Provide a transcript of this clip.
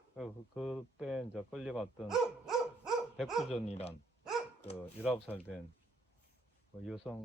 그때 이제 끌려갔던 백부전이란 그 19살 된 그 여성.